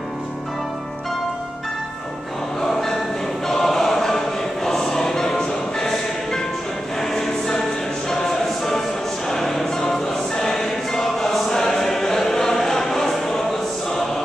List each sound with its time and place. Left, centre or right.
2.6 s music: centre
3.4 s choir: centre
4.6 s music: centre
7.0 s choir: centre
9.3 s music: centre